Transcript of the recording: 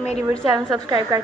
میری video channel subscribe کر۔